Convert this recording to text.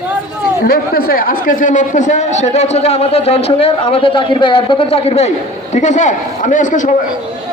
লড়তেছে, আজকে যে লড়তেছে সেটা হচ্ছে যে আমাদের জনসংঘের আমাদের জাকির ভাই, অ্যাডভোকেট জাকির ভাই, ঠিক আছে? আমি আজকে।